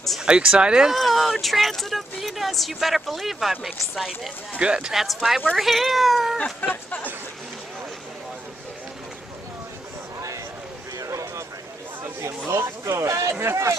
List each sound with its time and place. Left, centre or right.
0.2 s speech: centre
0.8 s a sound: centre
1.4 s speech: centre
4.6 s speech: centre
4.9 s speech: centre
6.3 s a sound: centre
6.7 s speech: left
11.1 s a sound: right
12.0 s speech: right